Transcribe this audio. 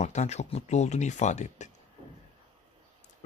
Çok mutlu olduğunu ifade etti.